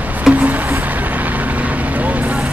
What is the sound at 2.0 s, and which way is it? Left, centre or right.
Vehicle, right.